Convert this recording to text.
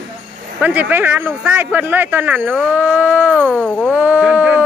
เพิ่นสิไปหาลูกชายเพิ่นเลยตอนนั้นโอ้โห